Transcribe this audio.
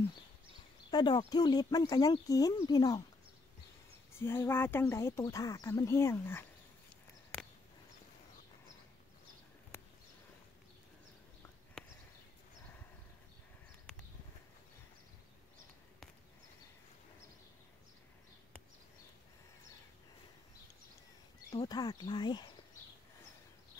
แต่ดอกทิวลิปมันก็ยังกินพี่น้อง สิให้ว่าจั่งใด โตทากอะมันแฮงนะ โตทากหลาย